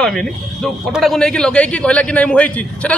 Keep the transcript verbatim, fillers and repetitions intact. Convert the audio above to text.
ଭାବିନି, ଯେଉଁ ଫଟୋଟାକୁ ନେଇକି ଲଗେଇକି କହିଲା କି ନାଇଁ ମୁଁ ହେଇଛି, ସେଟା।